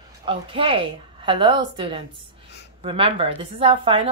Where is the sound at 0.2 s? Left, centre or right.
Centre.